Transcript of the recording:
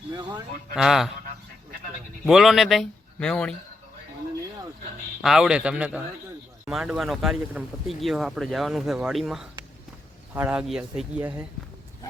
હા, બોલો ને તઈ મેહોણી આવડે તમને તો. માંડવાનો કાર્યક્રમ પતી ગયો, આપણે જવાનું છે વાડીમાં. 11:30 થઈ ગયા છે.